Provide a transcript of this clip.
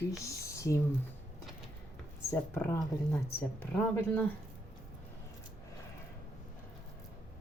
6, 7. Це правильно, це правильно.